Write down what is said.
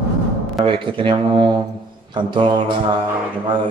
Una vez que teníamos tanto la llamada.